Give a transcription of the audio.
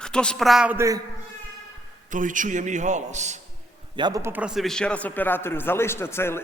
Хто з правди, той чує мій голос. Я би попросив ще раз операторів, залиште цей.